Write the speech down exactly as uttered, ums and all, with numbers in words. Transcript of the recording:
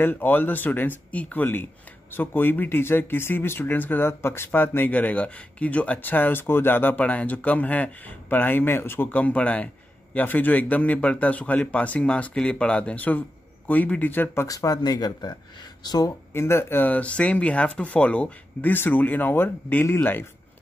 All the students equally. So कोई भी teacher किसी भी स्टूडेंट्स के साथ पक्षपात नहीं करेगा कि जो अच्छा है उसको ज़्यादा पढ़ाएं, जो कम है पढ़ाई में उसको कम पढ़ाएं, या फिर जो एकदम नहीं पढ़ता है उसको खाली पासिंग मार्क्स के लिए पढ़ा दें। सो, कोई भी टीचर पक्षपात नहीं करता है। So in the same we have to follow this rule in our daily life.